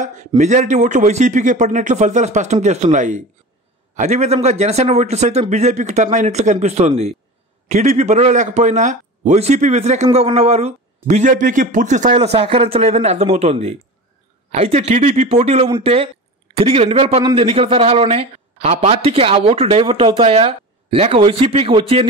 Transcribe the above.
Majority ఓట్లు వైసీపీకే పడినట్లు ఫలితాలు స్పష్టం చేస్తున్నాయి. అదేవిధంగా జనసేన ఓట్లు సైతం బీజేపీకి టర్న్ అయినట్లు కనిపిస్తోంది. టీడీపీ బరిలో లేకపోయినా వైసీపీ వ్యతిరేకంగా ఉన్నవారు బీజేపీకి పూర్తి స్థాయిలో సహకరించలేదని అర్థమవుతోంది. అయితే టీడీపీ పోటీలో ఉంటే తిరిగి 2019 ఎన్నికల తరహాలోనే ఆ పార్టీకి ఆ ఓట్లు డైవర్ట్ అవుతాయా, లేక వైసీపీకి వచ్చే